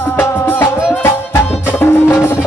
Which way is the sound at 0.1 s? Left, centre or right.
Left.